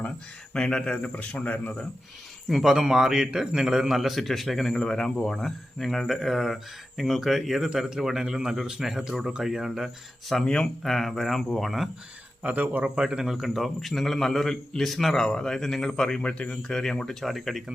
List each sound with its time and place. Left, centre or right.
0.5 s a man's voice: centre
2.5 s a man's voice: centre
10.4 s a man's voice: centre
12.4 s a man's voice: right
13.0 s a man's voice: centre